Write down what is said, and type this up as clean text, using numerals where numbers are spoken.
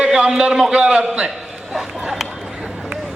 एक आमदार मोकळा राहत नाही.